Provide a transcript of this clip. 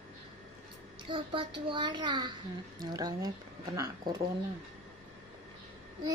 Dapat suara. Orangnya kena corona.